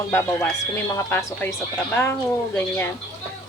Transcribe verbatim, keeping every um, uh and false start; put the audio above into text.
Magbabawas. Kung may mga pasok kayo sa trabaho, ganyan.